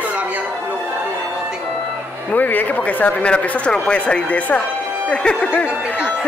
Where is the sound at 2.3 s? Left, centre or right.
Left.